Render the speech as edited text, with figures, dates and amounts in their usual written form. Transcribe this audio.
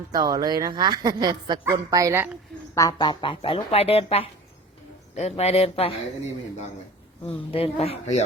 ต่อเลยนะคะ สกุลไปแล้วไปไปไปไปลูกไปเดินไป เดินไปเดินไป ไหนไอ้นี่ไม่เห็นดังเลย เดินไป ขยับ